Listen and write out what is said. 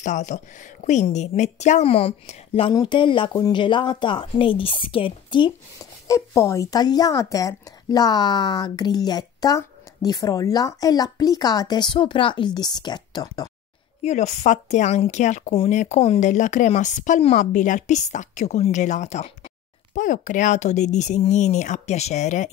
Quindi mettiamo la Nutella congelata nei dischetti e poi tagliate la griglietta di frolla e l'applicate sopra il dischetto. Io le ho fatte anche alcune con della crema spalmabile al pistacchio congelata. Poi ho creato dei disegnini a piacere.